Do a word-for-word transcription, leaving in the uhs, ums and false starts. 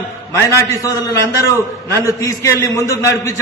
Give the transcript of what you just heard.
Minority సోదరులందరూ నన్ను తీసుకెళ్లి ముందుకు నడిపించ.